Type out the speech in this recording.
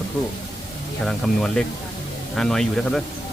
ครู่กำลังคำนวณเลขฮานอยอยู่นะครับเด้อ